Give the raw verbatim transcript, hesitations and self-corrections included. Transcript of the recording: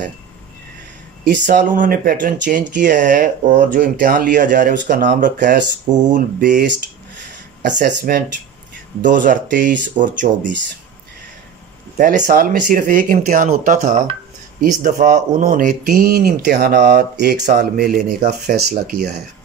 इस साल उन्होंने पैटर्न चेंज किया है और जो इम्तिहान लिया जा रहा है, उसका नाम रखा है school based assessment दो हज़ार तेईस और चौबीस। पहले साल में सिर्फ एक इम्तिहान होता था। इस दफ़ा उन्होंने तीन इम्तिहानात एक साल में लेने का फ़ैसला किया है।